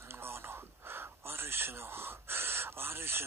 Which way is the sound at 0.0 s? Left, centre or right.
Right.